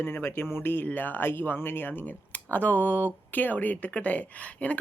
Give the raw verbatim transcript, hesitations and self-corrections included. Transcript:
പറ്റി മുടിയില്ല, അയ്യോ അങ്ങനെയാന്നിങ്ങനെ, അതൊക്കെ അവിടെ ഇട്ടിക്കട്ടെ. എനിക്ക്.